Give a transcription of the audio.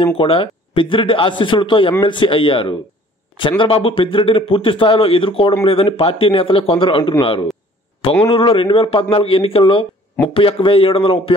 కూడా పెద్దిరెడ్డి ఆశీస్సులతో ఎమ్మెల్సీ అయ్యారు. చంద్రబాబు పెద్దిరెడ్డిని పూర్తి స్థాయిలో ఎదుర్కోవడం లేదని పార్టీ నేతలే కొందరు అంటున్నారు. పుంగనూరులో 2014 ఎన్నికల్లో 31,731